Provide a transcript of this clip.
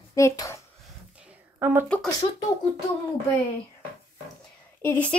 Ето. Ама тук що е толкова тъмно, бе? Или си.